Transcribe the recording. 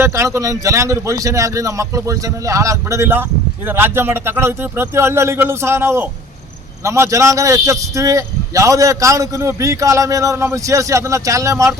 ಕಾರಣಕ್ಕೂ ನನ್ನ ಜನಾಂಗದ ಭವಿಷ್ಯನೇ ಆಗಲಿ, ನಮ್ಮ ಮಕ್ಕಳ ಭವಿಷ್ಯನಲ್ಲಿ ಹಾಳಾಗಿ ಬಿಡೋದಿಲ್ಲ. ಇದು ರಾಜ್ಯ ಮಟ್ಟ ತಗೊಂಡು ಹೋಗ್ತೀವಿ. ಪ್ರತಿ ಹಳ್ಳಿಗಳು ಸಹ ನಾವು ನಮ್ಮ ಜನಾಂಗನ ಎಚ್ಚರಿಸ್ತೀವಿ. ಯಾವುದೇ ಕಾರಣಕ್ಕೂ ನೀವು ಬಿ ಕಾಲಮ್ ಏನಾದ್ರು ನಮ್ಮನ್ನು ಸೇರಿಸಿ ಅದನ್ನು ಚಾಲನೆ ಮಾಡ್ತಾ.